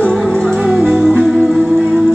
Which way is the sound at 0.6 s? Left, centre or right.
Centre.